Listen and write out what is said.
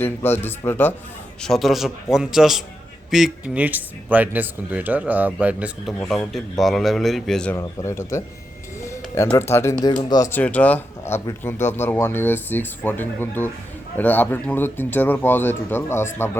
Plus ডিসপ্লেটা 1750 pick nits brightness কিন্তু এটার ব্রাইটনেস কিন্তু মোটামুটি ভালো লেভেলেরই পেয়ে যাবেন আপনারা এটাতে। অ্যান্ড্রয়েড 13 দিয়ে কিন্তু আসছে এটা। আপডেট কিন্তু আপনার ওয়ান ইউআই 6, 14 কিন্তু এটা আপডেট মূলত তিন চারবার পাওয়া যায় টোটাল। আর স্ন্যাপড্রাগন।